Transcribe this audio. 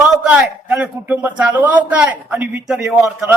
काय, त्याने कुटुंब चालवाव काय आणि इतर व्यवहार करा.